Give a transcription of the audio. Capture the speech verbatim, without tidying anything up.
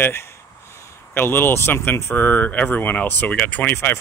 Got a little something for everyone else. So we got twenty-five.